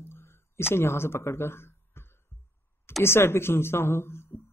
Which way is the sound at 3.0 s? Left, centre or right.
Left.